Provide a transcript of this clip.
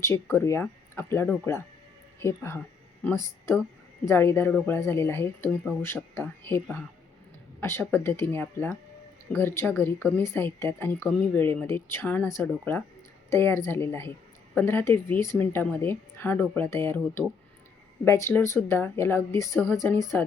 Check करूया आपला ढोकळा. हे पहा, मस्त जाळीदार ढोकळा झालेला आहे, तुम्ही पाहू शकता. हे पहा, अशा पद्धतीने आपला घरच्या घरी कमी साहित्यात आणि कमी वेळेमध्ये छान असा ढोकळा तयार झालेला आहे. 15 ते 20 मिनिटांमध्ये हा ढोकळा तयार होतो. बॅचलरसुद्धा याला अगदी सहज आणि साधं.